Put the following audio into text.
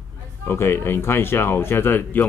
OK，你看一下哈，我现在在用。